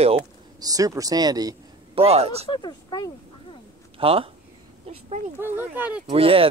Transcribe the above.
Super sandy, but it looks like they're spreading fine. Huh? They're spreading. Well, look at it. Well, yeah,